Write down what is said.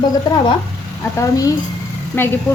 बघत राहावा. आता मी मॅगी.